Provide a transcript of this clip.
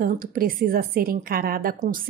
Tanto precisa ser encarada com